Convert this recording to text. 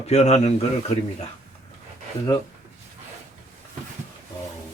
변하는 것을 그립니다. 그래서